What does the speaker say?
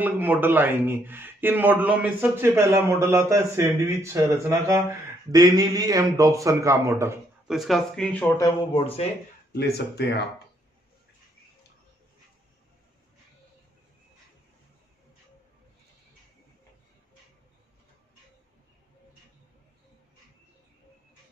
अलग मॉडल आएंगे। इन मॉडलों में सबसे पहला मॉडल आता है सैंडविच संरचना का, डेनिली एम डॉब्सन का मॉडल। तो इसका स्क्रीनशॉट है वो बोर्ड से ले सकते हैं आप।